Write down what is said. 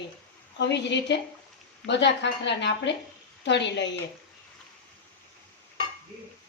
આવી જ રીતે બધા ખાખરાને આપણે તળી લઈએ.